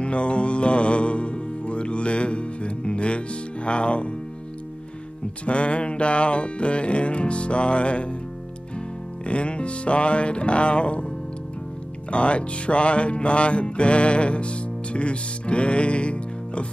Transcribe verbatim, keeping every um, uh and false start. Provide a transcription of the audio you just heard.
No love would live in this house, and turned out the inside, inside out. I tried my best to stay.